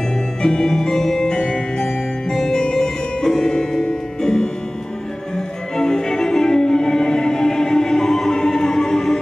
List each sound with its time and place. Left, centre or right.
0.4 s music: centre
5.8 s music: centre